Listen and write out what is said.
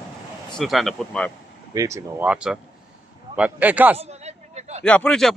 Still trying to put my bait in the water. But hey, Kaz. Yeah, put it here.